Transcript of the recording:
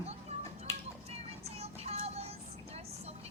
Look how adorable Fairy Tale Palace. There's so many.